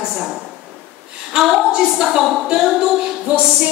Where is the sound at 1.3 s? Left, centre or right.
Centre.